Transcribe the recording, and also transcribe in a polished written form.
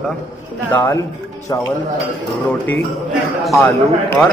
दाल, चावल, रोटी, आलू और।